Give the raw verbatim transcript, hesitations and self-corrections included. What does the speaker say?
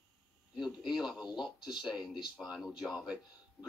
He'll, he'll have a lot to say in this final, Jarvey.